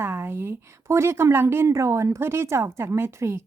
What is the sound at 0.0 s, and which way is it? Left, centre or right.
A woman's voice, right.